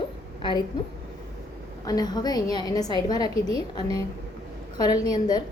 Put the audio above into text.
આ રીતનું. અને હવે અહીંયા એને સાઈડમાં રાખી દઈએ અને ખરલની અંદર.